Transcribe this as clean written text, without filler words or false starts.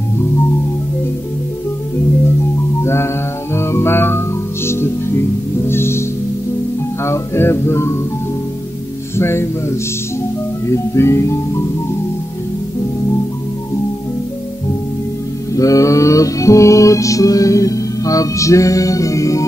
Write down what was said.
Than a masterpiece, however famous it be. The portrait of Jenny.